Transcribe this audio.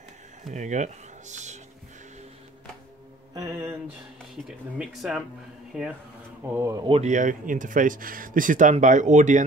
There you go. And you get the MixAmp here, or audio interface. This is done by Audient.